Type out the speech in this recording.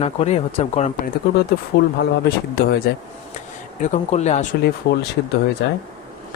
না করে হচ্ছে গরম পানিতে করবো, যাতে ফুল ভালোভাবে সিদ্ধ হয়ে যায়। এরকম করলে আসলে ফুল সিদ্ধ হয়ে যায়।